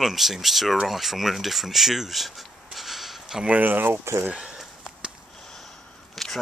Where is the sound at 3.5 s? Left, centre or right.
Right.